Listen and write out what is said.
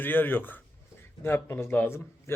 Yer yok. Ne yapmanız lazım?